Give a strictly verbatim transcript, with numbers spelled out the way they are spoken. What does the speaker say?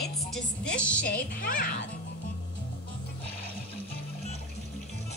Does this shape have?